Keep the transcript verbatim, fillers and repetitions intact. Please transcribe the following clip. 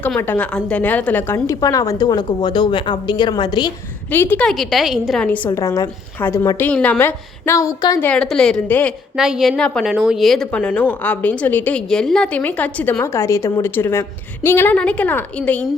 இருக்க மாட்டாங்க. அந்த நேரத்தில் கண்டிப்பாக நான் வந்து உனக்கு உதவுவேன் அப்படிங்கிற மாதிரி ரித்திகா கிட்ட இந்திராணி சொல்கிறாங்க. அது மட்டும் இல்லாமல் நான் உட்கார்ந்த இடத்துல இருந்தே நான் என்ன பண்ணணும் ஏது பண்ணணும் அப்படின்னு சொல்லிட்டு எல்லாத்தையுமே கச்சிதமாக காரியத்தை முடிச்சிருவேன். நீங்களாம் நினைக்கலாம் இந்த.